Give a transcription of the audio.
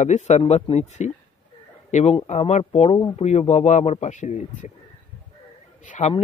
Sunbath নিচ্ছি এবং আমার পরম প্রিয় বাবা আমার পাশে রয়েছে। সামনে।